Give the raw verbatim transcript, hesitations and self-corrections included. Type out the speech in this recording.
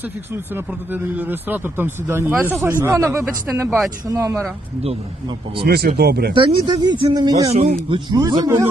Все фіксується на портативний реєстратор, там всі дані є. Все є. Вашого жетона, вибачте, не бачу номера. Добре. Ну, В смысле добре? Да не давите на меня, ну. Ви чуєте мене?